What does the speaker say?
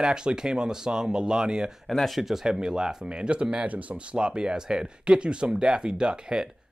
Actually came on the song Melania, and that shit just had me laughing, man. Just imagine some sloppy ass head. Get you some Daffy Duck head.